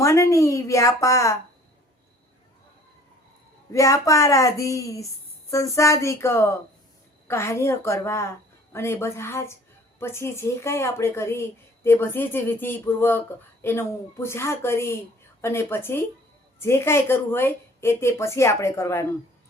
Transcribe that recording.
મનની વ્યાપારાદિ સંસારિક કાર્ય કરવા અને બધા જ પછી જે કાંઈ આપણે કરી તે બધી જ વિધિપૂર્વક એનું પૂજા કરી અને પછી જે કાંઈ કરવું હોય એ તે પછી આપણે કરવાનું.